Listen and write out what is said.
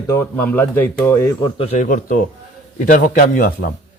মামলাত যাইতো, এই করতো সেই করতো, এটার পক্ষে আমিও আসলাম।